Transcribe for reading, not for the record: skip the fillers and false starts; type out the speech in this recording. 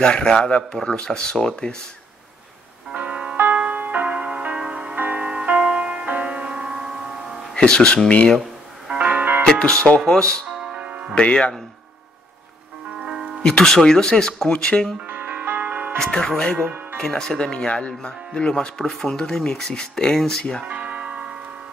Desgarrada por los azotes. Jesús mío, que tus ojos vean y tus oídos escuchen este ruego que nace de mi alma, de lo más profundo de mi existencia.